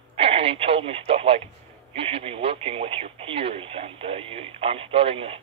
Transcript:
And he told me stuff like, you should be working with your peers, and I'm starting this